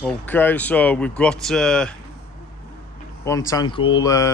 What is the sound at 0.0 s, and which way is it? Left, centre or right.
Speech, centre.